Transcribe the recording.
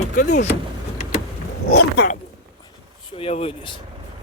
Калюжу. Опа! Все, я виліз.